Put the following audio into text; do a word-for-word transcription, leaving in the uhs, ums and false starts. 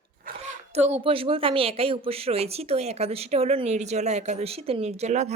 তো উপোস বলতে আমি একাই উপোস রয়েছি। তো একাদশীটা হলো নির্জলা একাদশী। তো নির্জলা।